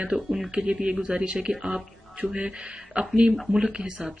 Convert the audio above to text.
तो उनके लिए भी ये गुजारिश है कि आप जो है अपनी मुल्क के हिसाब।